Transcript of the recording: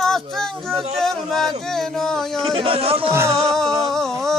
Sen güldürmedin oy oy oy.